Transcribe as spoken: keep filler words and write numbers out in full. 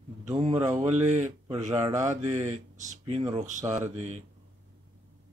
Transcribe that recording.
دومره ولې په ژړا دې سپين رخسار دې.